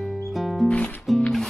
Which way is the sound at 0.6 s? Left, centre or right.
Left.